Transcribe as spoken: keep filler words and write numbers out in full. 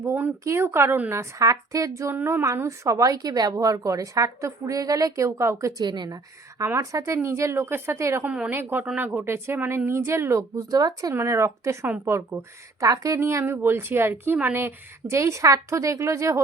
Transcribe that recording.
বোন কেউ কারোর না, স্বার্থের জন্য মানুষ সবাইকে ব্যবহার করে। স্বার্থ ফুরিয়ে গেলে কেউ কাউকে চেনে না। আমার সাথে নিজের লোকের সাথে এরকম অনেক ঘটনা ঘটেছে, মানে নিজের লোক, বুঝতে পারছেন, মানে রক্তের সম্পর্ক, তাকে নিয়ে আমি বলছি আর কি। মানে যেই স্বার্থ দেখলো যে।